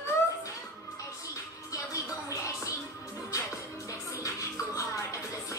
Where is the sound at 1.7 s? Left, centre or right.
Left.